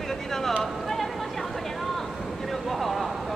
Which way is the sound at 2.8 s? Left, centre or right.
Centre.